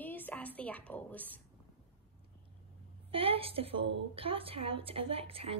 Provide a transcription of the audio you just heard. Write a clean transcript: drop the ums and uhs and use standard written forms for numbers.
Used as the apples. First of all, cut out a rectangle.